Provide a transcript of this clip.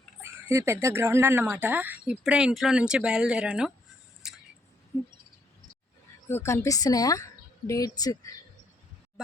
ఇది పెద్ద గ్రౌండ్ అన్నమాట. ఇప్పుడే ఇంట్లో నుంచి బయలుదేరాను. ఇవి కనిపిస్తున్నాయా డేట్స్?